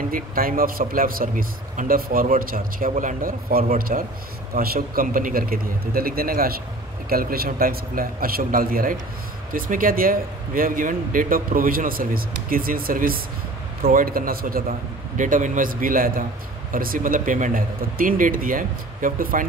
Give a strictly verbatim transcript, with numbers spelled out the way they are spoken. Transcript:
The time of supply of service under forward charge. क्या बोला? Under forward charge. तो Ashok company करके दिया है, तो इधर लिख देना का calculation of time supply Ashok डाल दिया, राइट। तो इसमें क्या दिया है? We have given date of provision of service, किस दिन सर्विस प्रोवाइड करना सोचा था, date of invoice bill आया था और रिसीव मतलब पेमेंट आया था। तो तीन डेट दिया है। You have to find.